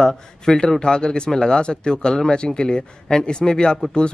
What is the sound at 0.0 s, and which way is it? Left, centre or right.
Speech, centre.